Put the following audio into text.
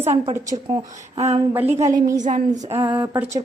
படிச்சிருக்கோம், பள்ளிகாலே மீசான் படிச்சிருக்கோம்.